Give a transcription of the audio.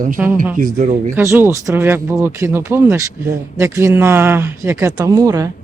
Ага. Такі здорові. Кажу, остров, як було кіно, помниш? Да. Як він на яке там море.